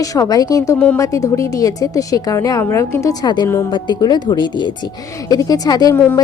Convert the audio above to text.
সবাই কিন্তু মোমবাতি ধরিয়ে দিয়েছে, তো সে কারণে আমরাও কিন্তু ছাদের মোমবাতিগুলো ধরিয়ে দিয়েছি। এদিকে ছাদের মোমবাতি।